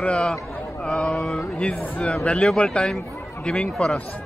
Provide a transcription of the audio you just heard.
His valuable time giving for us.